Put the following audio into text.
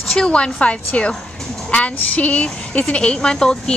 2152, and she is an 8-month-old female.